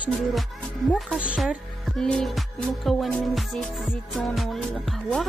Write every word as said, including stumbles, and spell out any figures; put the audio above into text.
نديرو مقشر اللي مكون من زيت الزيتون والقهوة.